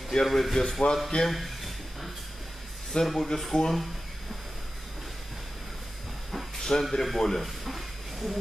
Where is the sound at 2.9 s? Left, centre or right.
Left.